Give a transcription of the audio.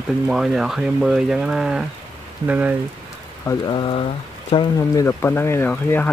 ទិញមកឲ្យអ្នកគ្នាមើលអញ្ចឹងណាហ្នឹងហើយ។ ហើយអឺចឹងខ្ញុំមានតែប៉ុណ្្នឹងឯងអ្នកគ្នា។